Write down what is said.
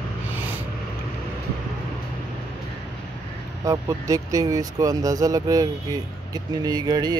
आपको देखते हुए इसको अंदाज़ा लग रहा है कि कितनी नई गाड़ी है।